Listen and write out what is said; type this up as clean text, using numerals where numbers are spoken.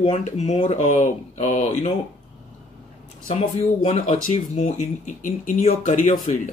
Want more, some of you want to achieve more in your career field.